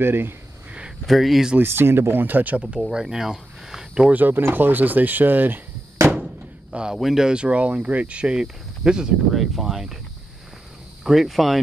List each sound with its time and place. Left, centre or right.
0.0 s speech: right
1.0 s speech: centre
1.6 s speech: right
2.9 s speech: centre
4.1 s speech: right
6.7 s speech: centre
11.1 s speech: centre